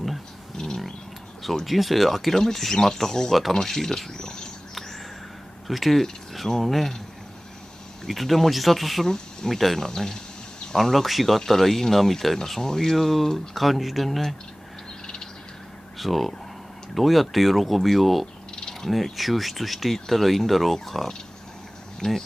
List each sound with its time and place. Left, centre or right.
0.6 s a sound: centre
1.4 s speech: centre
5.7 s speech: centre
8.0 s speech: centre
9.0 s speech: centre
9.8 s speech: centre
16.0 s speech: centre
18.6 s a sound: centre
18.9 s speech: centre
22.0 s speech: centre